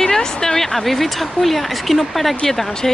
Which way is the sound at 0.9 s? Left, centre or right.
Centre.